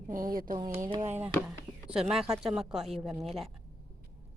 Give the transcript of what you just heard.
มีอยู่ตรงนี้ด้วยนะคะ ส่วนมากเขาจะมาเกาะอยู่แบบนี้แหละ